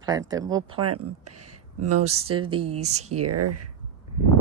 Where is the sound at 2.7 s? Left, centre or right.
Right.